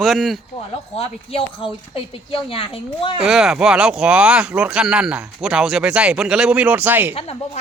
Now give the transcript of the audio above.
พิ่น พ่อเราขอไปเกี่ยวเขา เอ้ย ไปเกี่ยวหญ้าให้งัว เออ พ่อเราขอรถคันนั้นน่ะ ผู้เฒ่าสิเอาไปใช้ เพิ่นก็เลยบ่มีรถใช้ คันนั้นบ่